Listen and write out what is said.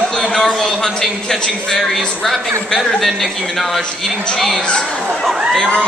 Include narwhal hunting, catching fairies, rapping better than Nicki Minaj, eating cheese. They roam.